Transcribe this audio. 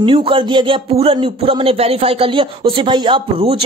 New कर दिया गया, पूरा न्यू, पूरा मैंने वेरीफाई कर लिया। उसे भाई आप रोज।